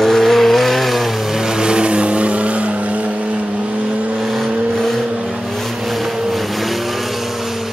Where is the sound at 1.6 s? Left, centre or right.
Centre.